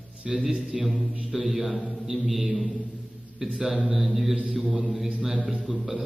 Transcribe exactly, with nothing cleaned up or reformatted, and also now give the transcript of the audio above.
В связи с тем, что я имею специальную диверсионную и снайперскую подготовку.